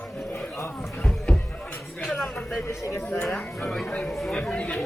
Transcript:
스푼 한번 빼주시겠어요?